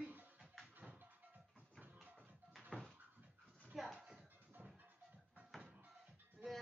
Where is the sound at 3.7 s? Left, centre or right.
Centre.